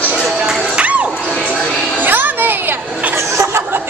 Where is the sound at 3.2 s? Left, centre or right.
Right.